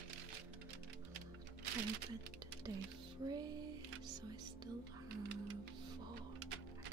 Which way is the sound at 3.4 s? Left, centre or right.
Right.